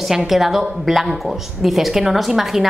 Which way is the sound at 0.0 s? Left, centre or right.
Centre.